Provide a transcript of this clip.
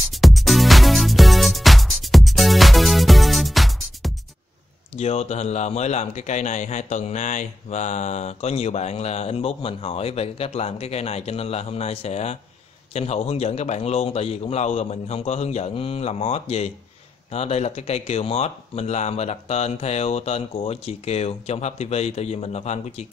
Vô tình hình là mới làm cái cây này 2 tuần nay và có nhiều bạn là inbox mình hỏi về cái cách làm cái cây này, cho nên là hôm nay sẽ tranh thủ hướng dẫn các bạn luôn, tại vì cũng lâu rồi mình không có hướng dẫn làm mod gì. Đó, đây là cái cây kiều mod mình làm và đặt tên theo tên của chị Kiều trong Pháp TV, tại vì mình là fan của chị.